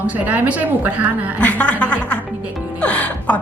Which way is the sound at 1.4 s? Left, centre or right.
Centre.